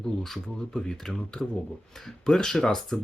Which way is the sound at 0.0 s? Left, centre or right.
Centre.